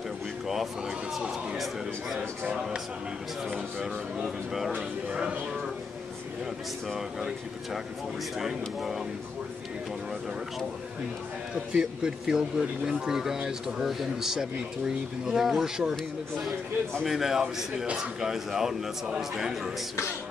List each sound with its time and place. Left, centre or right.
0.5 s a sound: centre
2.1 s speech: centre
7.0 s speech: centre
11.5 s speech: centre